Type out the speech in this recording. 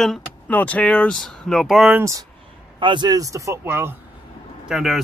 No tears, no burns, as is the footwell down there.